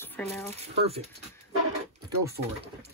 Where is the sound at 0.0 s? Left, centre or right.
Centre.